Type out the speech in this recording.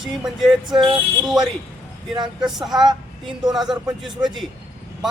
म्हणजेच गुरुवारी दिनांक 6/3/2025 रोजी.